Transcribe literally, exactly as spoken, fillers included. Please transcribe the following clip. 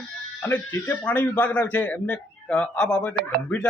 અને જે તે પાણી વિભાગના છે એમને અ, આ બાબતે ગંભીરતા.